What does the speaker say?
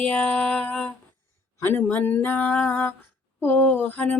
హనుమన్నా ఓ.